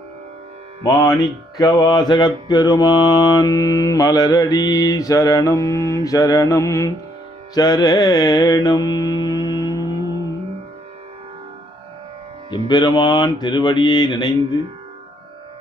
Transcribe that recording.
மாணிக்கவாசகப் பெருமான் மலரடி சரணம் சரணம் சரணம். எம்பெருமான் திருவடியை நினைந்து.